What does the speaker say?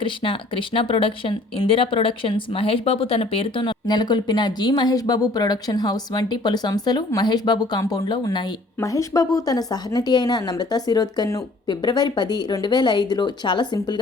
Krishna, Krishna production, Indira productions, Mahesh Babu తన పేరుతో నెలకొల్పిన G Mahesh Babu production house వంటి పలు సంస్థలు మహేష్ బాబు కాంపౌండ్లో ఉన్నాయి. మహేష్ బాబు తన సహనటి అయిన నమ్రతా శిరోద్కర్ను ఫిబ్రవరి 10, 2005లో చాలా సింపుల్గా.